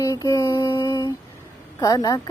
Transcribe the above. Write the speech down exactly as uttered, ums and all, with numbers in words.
ಕನಕ.